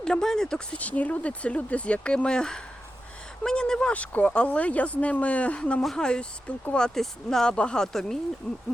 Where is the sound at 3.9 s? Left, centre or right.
Left.